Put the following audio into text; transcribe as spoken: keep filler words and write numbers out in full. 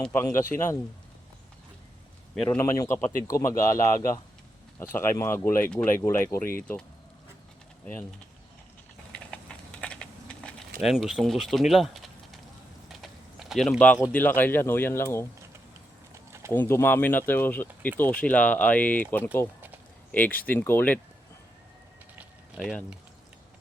Pangasinan. Meron naman yung kapatid ko mag-aalaga. At saka yung mga gulay, gulay-gulay ko rito. Ayan. Ayan, gustong gusto nila. Yan ang bakod nila kay yan, oh. Yan lang, oh. Kung dumami na to, ito sila ay kwan ko, i-extend ko ulit. Ayan.